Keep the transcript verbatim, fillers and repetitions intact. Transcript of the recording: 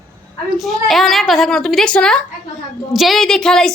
আমি বলে এখন একলা থাকো না, তুমি দেখছো না? একলা থাকবো। যেই দেখ খেলাই।